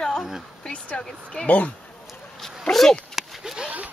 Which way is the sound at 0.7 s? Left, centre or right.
Centre.